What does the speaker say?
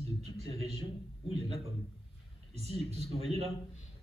De toutes les régions où il y a de la pomme. Ici, tout ce que vous voyez là,